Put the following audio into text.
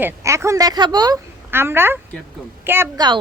এখন দেখাবো আমরা ক্যাপ গাউন।